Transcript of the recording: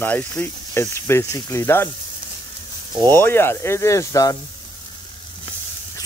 Nicely, it's basically done. Oh yeah, it is done.